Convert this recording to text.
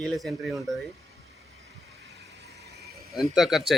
Keyless entry ఉంటుంది. ఎంత ఖర్చు?